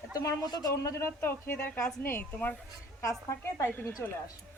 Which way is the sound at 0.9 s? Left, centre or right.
Left.